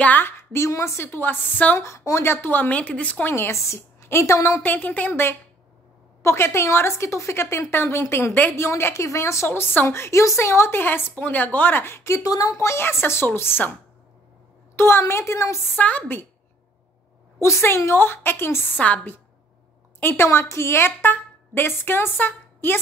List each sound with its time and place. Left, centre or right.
0.0 s speech: left
0.4 s a woman's voice: left
1.8 s a woman's voice: left
2.4 s speech: left
3.3 s a woman's voice: left
4.6 s speech: left
6.2 s a woman's voice: left
9.5 s a woman's voice: left
12.2 s a woman's voice: left
14.8 s a woman's voice: left
15.7 s speech: left
17.4 s a woman's voice: left
20.0 s a woman's voice: left